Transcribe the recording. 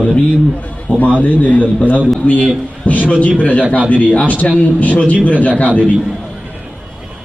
العالمين وما علينا إلا البلاغ। নিয়ে সজীব রেজা কাদেরী আসছেন, সজীব রেজা কাদেরী।